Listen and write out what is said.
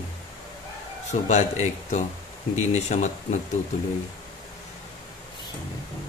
So bad egg to. Hindi na siya magtutuloy. So,